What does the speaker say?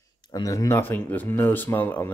And there's nothing, there's no smell on